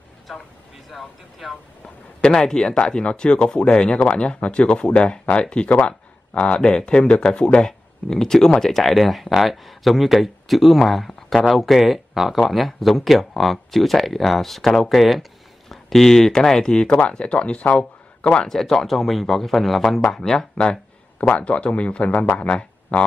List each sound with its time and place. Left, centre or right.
0.9 s speech: centre
2.2 s speech: centre
18.5 s speech: centre